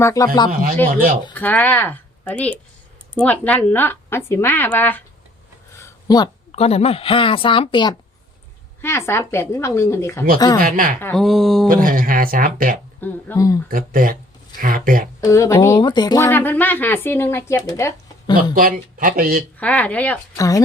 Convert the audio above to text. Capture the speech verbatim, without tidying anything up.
มักลับ ให้มาหลายงวดแล้ว ค่ะบัดนี้งวดนั่นเนาะมันสิมาว่า ๆงวดก่อนนั้นมาห้าสามแปด ห้าสามแปดมันบางหนึ่งหั่นดิค่ะ งวดที่ผ่านมา ค่ะ โอ้ เพิ่นให้ห้าสามแปด เออลอง อืม ก็แตกห้าแปด เออบัดนี้ โอ้มันแตก งวดนั้นเพิ่นมาหาสี่หนึ่งนะเจี๊ยบเดี๋ยวเด้อ งวดก่อนทัดไปอีก ค่ะเดี๋ยวเดี๋ยว อ่า